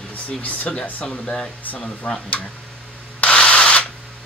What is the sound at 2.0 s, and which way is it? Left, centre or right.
Speech, left.